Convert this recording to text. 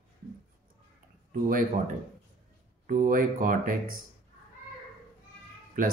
2y cot x, 2y cot x plus.